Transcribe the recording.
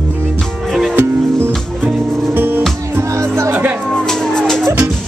Okay.